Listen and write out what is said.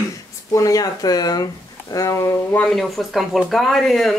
Spun, iată, oamenii au fost cam vulgari.